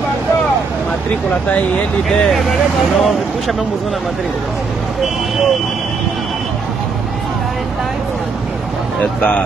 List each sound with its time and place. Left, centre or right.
2.0 s speech: centre
9.0 s speech: centre